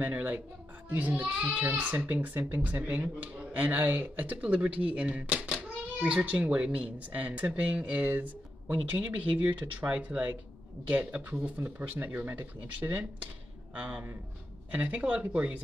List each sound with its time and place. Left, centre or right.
0.1 s a child's voice: right
13.7 s speech: right